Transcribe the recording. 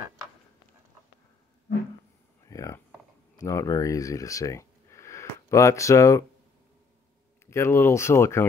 Yeah, not very easy to see. But so, get a little silicone.